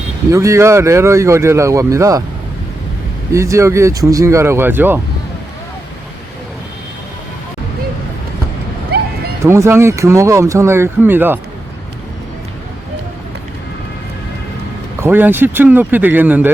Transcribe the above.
여기가 레러이 거리라고 합니다. 이 지역의 중심가라고 하죠. 동상의 규모가 엄청나게 큽니다. 거의 한 10층 높이 되겠는데.